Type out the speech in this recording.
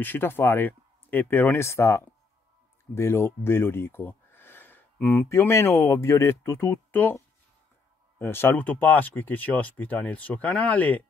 Riuscito a fare e per onestà ve lo dico. Più o meno vi ho detto tutto. Saluto Pasqui che ci ospita nel suo canale.